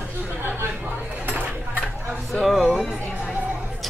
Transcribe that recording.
So.